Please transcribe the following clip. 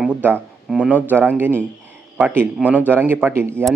मुद्दा मनोज जरांगे पाटील यांनी.